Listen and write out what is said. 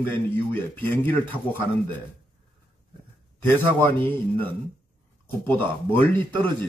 이후에 비행기를 타고 가는데 대사관이 있는 곳보다 멀리 떨어진